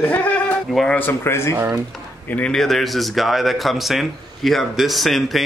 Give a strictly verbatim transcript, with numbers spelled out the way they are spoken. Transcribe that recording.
You wanna know something crazy? Iron. In India, there's this guy that comes in. He have this same thing.